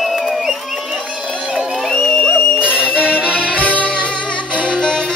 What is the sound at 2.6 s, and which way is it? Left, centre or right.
Music, right.